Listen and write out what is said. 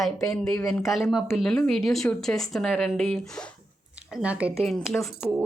అయిపోయింది. వెనకాలే మా పిల్లలు వీడియో షూట్ చేస్తున్నారండి. నాకైతే ఇంట్లో.